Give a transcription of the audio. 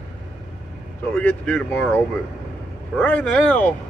That's what we get to do tomorrow, but for right now,